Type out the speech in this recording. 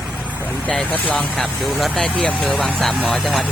สนใจทดลองขับดูรถได้ที่อำเภอวังสามหมอจังหวัด